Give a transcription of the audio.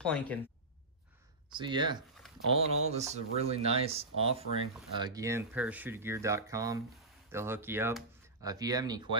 Planking. So yeah, all in all, this is a really nice offering. Again, parachutedgear.com. They'll hook you up. If you have any questions,